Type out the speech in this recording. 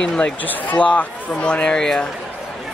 Like just flock from one area.